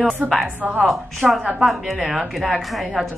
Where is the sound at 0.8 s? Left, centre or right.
Centre.